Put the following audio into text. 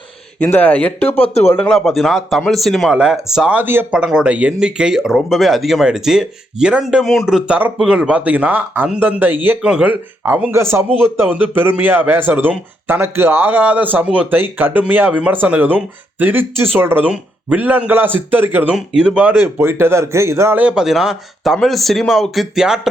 இந்த 8-10 வருடங்களாக பார்த்தீங்கன்னா தமிழ் சினிமாவில் சாதிய படங்களோட எண்ணிக்கை ரொம்பவே அதிகமாயிடுச்சு. 2-3 தரப்புகள் பார்த்தீங்கன்னா அந்தந்த இயக்குநர்கள் அவங்க சமூகத்தை வந்து பெருமையாக பேசுறதும், தனக்கு ஆகாத சமூகத்தை கடுமையாக விமர்சனதும், திரிச்சு சொல்கிறதும், வில்லன்களாக சித்தரிக்கிறதும் இது பாடு போயிட்டே தான் இருக்குது. இதனாலேயே பார்த்தீங்கன்னா தமிழ் சினிமாவுக்கு தியேட்டர்.